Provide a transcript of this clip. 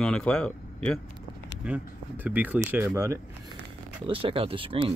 On the cloud. Yeah, to be cliche about it. But let's check out the screen.